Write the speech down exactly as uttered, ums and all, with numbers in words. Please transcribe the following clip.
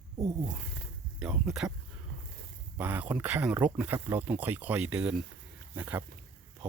โอ้ เดี๋ยวนะครับ ป่าค่อนข้างรกนะครับ เราต้องค่อยๆเดิน นะครับเพราะ